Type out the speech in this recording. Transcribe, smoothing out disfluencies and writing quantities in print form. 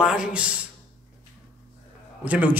Hoje é meu